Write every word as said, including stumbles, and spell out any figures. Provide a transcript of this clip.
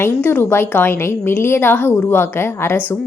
ஐந்து ரூபாய் காயினை மெல்லியதாக உருவாக்க அரசும்.